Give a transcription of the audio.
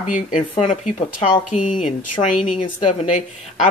be in front of people talking and training and stuff, and I